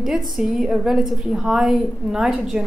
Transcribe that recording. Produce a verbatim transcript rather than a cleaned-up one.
We did see a relatively high nitrogen.